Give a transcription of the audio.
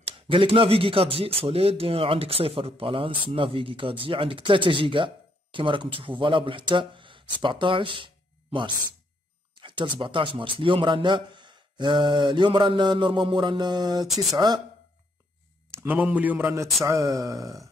قال لك naviguer 4G solde، عندك صفر balance، naviguer 4G، عندك 3 جيجا كما راكم تشوفوا، valable حتى 17 مارس، حتى 17 مارس. اليوم رانا normalement رانا 9، normalement اليوم رانا 9.